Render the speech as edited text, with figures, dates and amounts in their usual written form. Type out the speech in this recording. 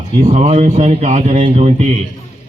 ఈ సమావేశానికి హాజరైనటువంటి